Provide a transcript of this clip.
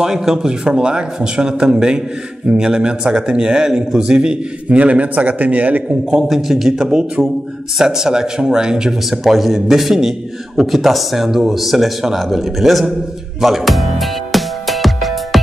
Em campos de formulário, funciona também em elementos HTML, inclusive em elementos HTML com Content Editable True, Set Selection Range, você pode definir o que está sendo selecionado ali, beleza? Valeu!